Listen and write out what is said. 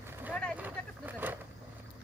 घडा लिहू द्या कसलं तरी.